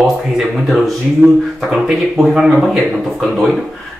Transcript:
Gosto, que recebo muito elogio. Só que eu não peguei borrifar no meu banheiro, não tô ficando doido.